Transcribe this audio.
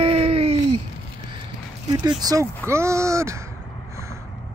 You did so good.